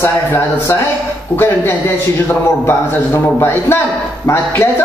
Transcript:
الصحيح في العدد الصحيح، وكان عندنا شي جذر مربع مثلا جذر مربع 2 مع 3.